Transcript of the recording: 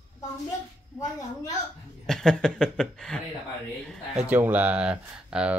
Con biết, quên rồi không nhớ. Ở đây là Bà Rịa Vũng Tàu. Nói chung là.